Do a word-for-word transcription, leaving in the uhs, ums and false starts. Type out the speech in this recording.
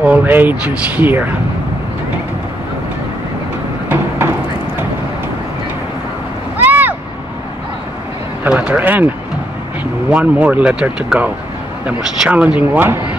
All ages here. The letter N, and one more letter to go. The most challenging one.